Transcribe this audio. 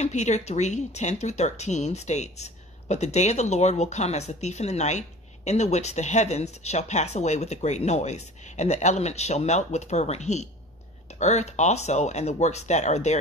Peter 3:10 through 13 states, "But the day of the Lord will come as a thief in the night, in the which the heavens shall pass away with a great noise, and the elements shall melt with fervent heat. The earth also and the works that are.